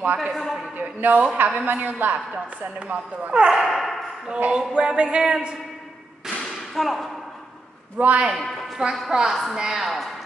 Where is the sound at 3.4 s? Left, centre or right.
Right.